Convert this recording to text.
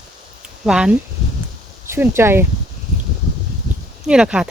หวาน ชื่นใจ นี่แหละค่ะ